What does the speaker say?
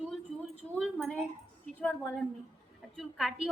চুল চুল চুল মানে কিছু আর বলার নেই। আর চুল কাটি।